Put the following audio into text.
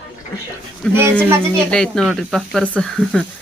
ಇಲ್ಲೇ ಐತ್ ನೋಡ್ರಿಪ್ಪ ಪರ್ಸ್.